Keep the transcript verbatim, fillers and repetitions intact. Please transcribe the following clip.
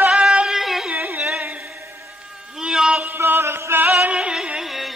Yoktur senin.